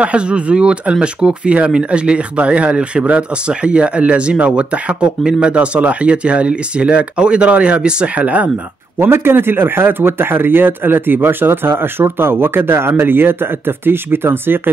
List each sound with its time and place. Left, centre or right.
0.0 s speech: right
9.0 s speech: right